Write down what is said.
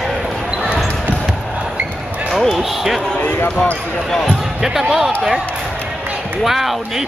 Oh, shit. Hey, you got balls, you got balls. Get that ball up there. Wow, Nathan.